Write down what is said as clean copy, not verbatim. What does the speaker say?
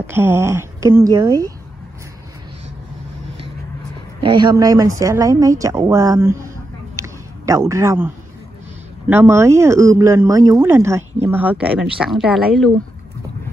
Hà, kinh giới. Ngày hôm nay mình sẽ lấy mấy chậu đậu rồng. Nó mới ươm lên, mới nhú lên thôi, nhưng mà thôi kệ, mình sẵn ra lấy luôn.